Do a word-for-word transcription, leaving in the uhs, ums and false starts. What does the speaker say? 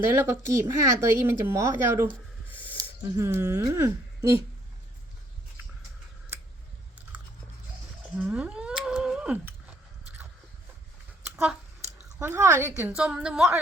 เลยแล้วก็กีบห้าตัวอีมันจะเหมาะเจ้าดู อือหือ นี่ อืม ฮะ ฮ้อนๆนี่กินส้มได้เหมาะเลย